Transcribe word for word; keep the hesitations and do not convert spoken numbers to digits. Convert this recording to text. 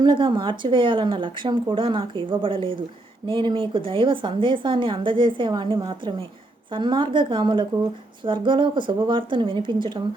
ముస్లింలుగా మార్చివేయాలన్న లక్ష్యం కూడా నాకు ఇవ్వబడలేదు. నేను మీకు దైవ సందేశాన్ని అందజేసేవాణ్ణి మాత్రమే. సన్మార్గగాములకు స్వర్గలోక శుభవార్తను వినిపించటం.